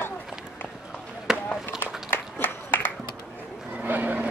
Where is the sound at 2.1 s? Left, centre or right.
Left.